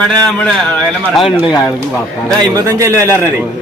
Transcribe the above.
നമ്മള് അകലം അതുണ്ട് അയാൾക്ക് വളർത്താൻ. 55 അല്ലേ വില പറഞ്ഞത്?